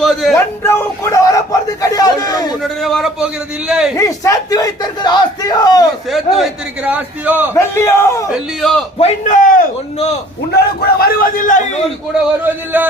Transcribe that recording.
ஒன்றும் கூட வரப்போறது கிடையாது. ஒன்றும் உன்னுடனே வரப்போகிறது இல்லை. நீ சேர்த்து வைத்திருக்கிற ஆஸ்தியோ, நீ சேர்த்து வைத்திருக்கிற ஆஸ்தியோ, வெள்ளியோ, வெள்ளியோ, பொன்னோ, பொன்னோ உன்னோடு கூட வருவதில்லை. உன்னோடு கூட வருவதில்லை.